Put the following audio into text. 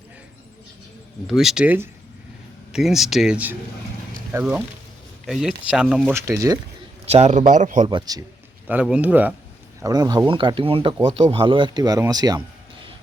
2 stage, 3 stage এবং এই যে 4 নম্বর স্টেজে 4বার ফল পাচ্ছি। তাহলে বন্ধুরা আপনারা ভাবুন কাটিমনটা কত ভালো একটি বারোমাসি আম।